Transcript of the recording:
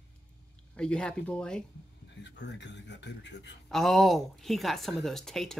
Are you happy, boy? He's purring because he got tater chips. Oh, he got some of those tato.